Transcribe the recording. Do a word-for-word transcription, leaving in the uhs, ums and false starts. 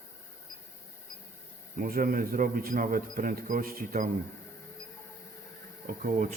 Możemy zrobić nawet prędkości tam około.